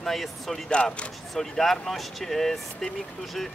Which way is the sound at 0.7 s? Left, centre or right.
Left.